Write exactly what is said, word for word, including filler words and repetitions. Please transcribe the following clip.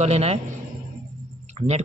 कर लेना है। नेट।